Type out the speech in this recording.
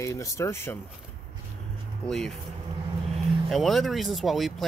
A nasturtium leaf. And one of the reasons why we